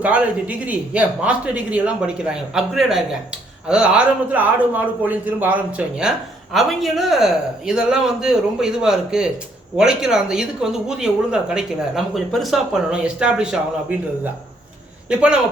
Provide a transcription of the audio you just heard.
College degree, ஏன் master degree எல்லாம் படிக்கிறாங்க, அப்கிரேட் ஆயிருக்காங்க. அதாவது ஆரம்பத்தில் ஆடு மாடு கோழின்னு திரும்ப ஆரம்பித்தவங்க அவங்கள இதெல்லாம் வந்து ரொம்ப இதுவாக இருக்குது, உழைக்கிற அந்த இதுக்கு வந்து ஊதியம் ஒழுங்காக கிடைக்கல, நம்ம கொஞ்சம் பெருசாக பண்ணணும், எஸ்டாப்ளிஷ் ஆகணும் அப்படின்றது தான். இப்போ நம்ம